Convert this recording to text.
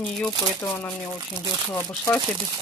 Нее, поэтому она мне очень дешево обошлась. Я без